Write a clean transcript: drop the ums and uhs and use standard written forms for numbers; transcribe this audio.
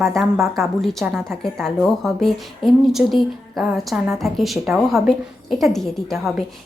বাদাম বা কাবুলি চানা থাকে তাহলেও হবে, এমনি যদি চানা থাকে সেটাও হবে। এটা দিয়ে দিতে হবে।